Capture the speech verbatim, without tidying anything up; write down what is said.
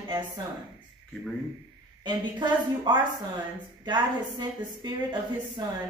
As sons. Keep reading. And because you are sons, God has sent the Spirit of his Son.